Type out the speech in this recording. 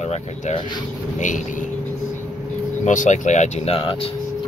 A record there. Maybe. Most likely I do not.